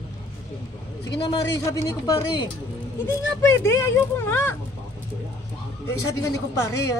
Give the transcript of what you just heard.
Sige na, Mare, sabi ni kumpare. Hindi nga pwede, ayoko nga. Eh, sabi nga ni kumpare,